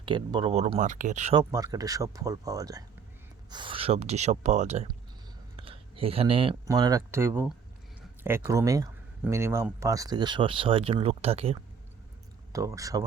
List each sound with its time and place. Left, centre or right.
0.0 s speech: centre
12.5 s speech: centre